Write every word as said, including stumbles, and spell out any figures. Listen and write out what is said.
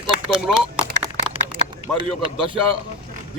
నాయకత్వంలో మరి ఒక దశ.